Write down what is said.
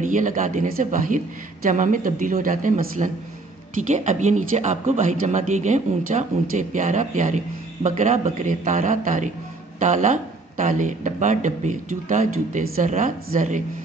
ये लगा देने से वाहिद जमा में तब्दील हो जाते हैं। मसलन, ठीक है, अब ये नीचे आपको वाहिद जमा दिए गए, ऊंचा ऊंचे, प्यारा प्यारे, बकरा बकरे, तारा तारे, ताला ताले, डब्बा डब्बे, जूता जूते, ज़र्रा ज़र्रे।